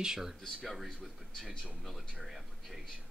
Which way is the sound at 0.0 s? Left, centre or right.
Centre.